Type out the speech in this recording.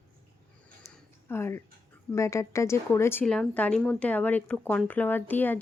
আর ব্যাটারটা যে করেছিলাম তারই মধ্যে আবার একটু কর্নফ্লাওয়ার দিয়ে আর